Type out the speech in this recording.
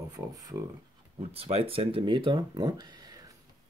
Auf gut 2 Zentimeter. Ne?